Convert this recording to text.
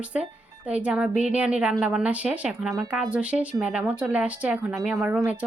তো এই যে আমার বিরিয়ানি রান্না বান্না শেষ, এখন আমার কাজও শেষ, ম্যাডামও চলে আসছে, এখন আমি আমার রুমে।